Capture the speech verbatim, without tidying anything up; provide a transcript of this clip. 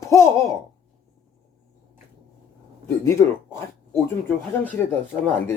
퍼. 니- 니들 화- 오줌 좀 화장실에다 싸면 안 되냐?